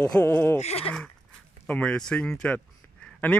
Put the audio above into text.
โห Amazing จัด อันนี้